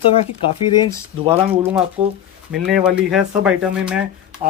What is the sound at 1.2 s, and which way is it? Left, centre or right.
Speech, centre.